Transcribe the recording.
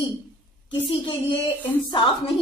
किसी के लिए इंसाफ नहीं।